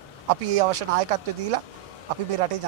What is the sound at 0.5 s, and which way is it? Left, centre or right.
A man's voice, right.